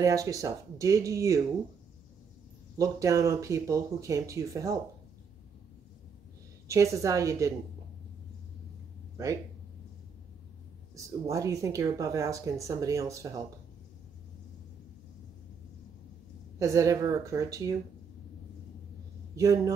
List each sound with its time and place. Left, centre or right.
0.0 s speech: centre
2.8 s speech: centre
6.7 s speech: centre
11.0 s speech: centre
16.5 s speech: centre
19.3 s a man's voice: centre